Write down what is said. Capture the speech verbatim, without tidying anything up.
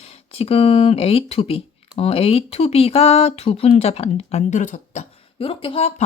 지금 에이투비, 어, 에이투비가 두 분자 반- 만들어졌다. 이렇게 화학.